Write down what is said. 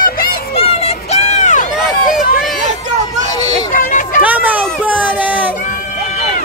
Baseball, let's go! Let's go, buddy! Let's go, let's go! Come on, buddy!